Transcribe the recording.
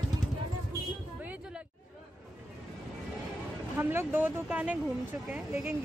हम लोग दो दुकानें घूम चुके हैं, लेकिन।